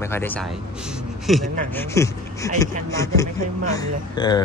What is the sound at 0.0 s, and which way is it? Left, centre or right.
Speech, centre.